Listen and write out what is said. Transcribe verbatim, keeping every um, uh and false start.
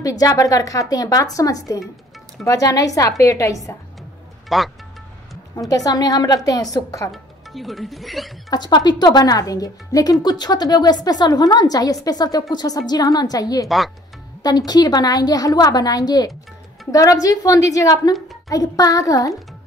Pizza burger खाते हैं, बात समझते हैं, वजन ऐसा पेट ऐसा, उनके सामने हम लगते हैं सुखल। अच्छा पपीतो बना देंगे, लेकिन कुछ तो एगो स्पेशल होना न चाहिए, स्पेशल तो कुछ सब्जी रहना न चाहिए। तनी खीर बनाएंगे, हलवा बनाएंगे। गौरव जी फोन दीजिएगा अपना। अरे पागल।